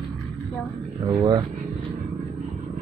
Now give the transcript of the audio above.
Yo. Uwa.